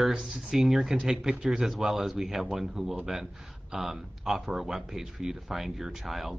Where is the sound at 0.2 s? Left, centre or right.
Centre.